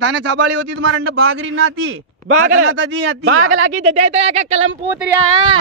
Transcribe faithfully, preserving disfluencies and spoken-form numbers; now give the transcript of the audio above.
थाने छाबाली होती तुम्हारे अंडे बागरी ना थी। बागला बागला की दे दे तो एक कलम पूत रिया है।